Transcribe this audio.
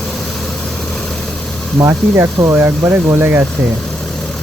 মাটি দেখো একবারে গলে গেছে।